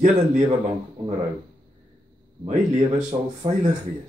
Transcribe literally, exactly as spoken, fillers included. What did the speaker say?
Hele lewe lank onderhou. My lewe sal veilig wees.